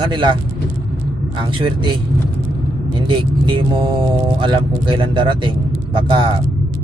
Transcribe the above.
Nila, ang swerte, hindi mo alam kung kailan darating. Baka.